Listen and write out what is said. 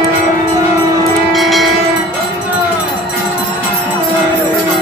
(no speech)